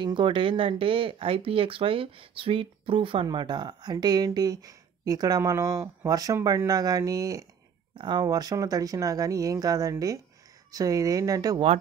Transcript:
ఇంకోటి ఏంటంటే IPX5 sweet proof అనమాట. అంటే ఏంటి, ఇక్కడ మనం వర్షం పడినా కానీ వర్షంలో తడిసినా కానీ ఏం కాదండి. సో ఇదేంటంటే వాటర్.